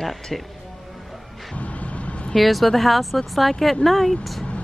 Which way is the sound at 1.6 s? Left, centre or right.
Left.